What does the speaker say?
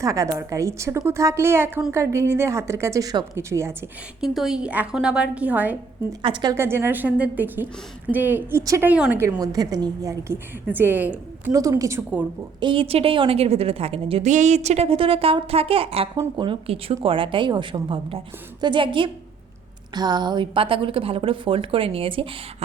থাকা দরকার। ইচ্ছেটুকু থাকলেই এখনকার গৃহিণীদের হাতের কাছে সব কিছুই আছে। কিন্তু ওই এখন আবার কি হয়, আজকালকার জেনারেশনদের দেখি যে ইচ্ছেটাই অনেকের মধ্যে নেই আর কি, যে নতুন কিছু করব, এই ইচ্ছেটাই অনেকের ভেতরে থাকে না। যদি এই ইচ্ছেটা ভেতরে কারোর থাকে, এখন কোনো কিছু করাটাই অসম্ভব নয়। তো যাক গিয়ে ওই পাতাগুলোকে ভালো করে ফোল্ড করে নিয়েছি।